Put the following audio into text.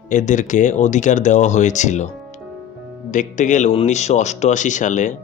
এদেরকে অধিকার দেওয়া হয়েছিল। দেখতে গেলে 1988 সালে।